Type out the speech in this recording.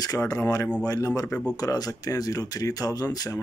इसका ऑर्डर हमारे mobile number पे बुक करा सकते हैं 03000 7।